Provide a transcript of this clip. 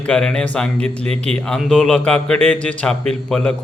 अधिकाऱ्याने सांगितले की, आंदोलकांकडे जे छापील फलक.